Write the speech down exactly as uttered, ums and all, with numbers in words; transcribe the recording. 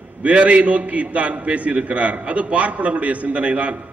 வேரை நோக்கி தான் பேசியிருக்கிறார். அது பார்ப்பனருடைய சிந்தனை தான்.